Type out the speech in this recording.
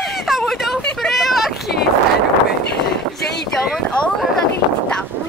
Tá muito frio aqui, sério mesmo, gente. Gente, olha o lugar que a gente tá.